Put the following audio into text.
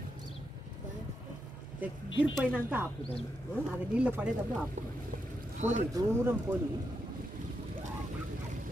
దగ్గర పోయినాక ఆపు దాన్ని. అది నీళ్ళు పడేటప్పుడు ఆపు. పోనీ దూరం పోనీ.